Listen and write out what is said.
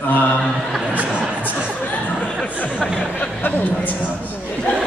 That's definitely not God's house.